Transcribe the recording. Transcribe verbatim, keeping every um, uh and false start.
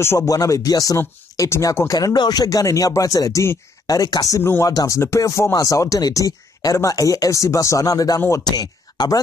So aboa na baabi ase no ɛtumi akɔnkan no. Dɛ ɔhwɛ Ghana ni aberanteɛ na din ɛde Kasim Nuhu Adams ne performance a ɔda ne ti ɛde ma ɛyɛ F C Basel na ne da no ɔten.